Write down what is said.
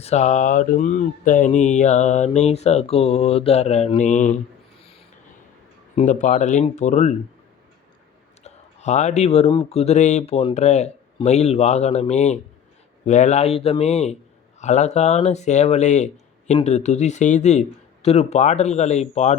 சாடும் தனியானை சகோதரனே. இந்த பாடலின் பொருள், ஆடி வரும் குதிரையை போன்ற மயில் வாகனமே, வேலாயுதமே, அழகான சேவலே என்று துதி செய்து திருப்பாடல்களை.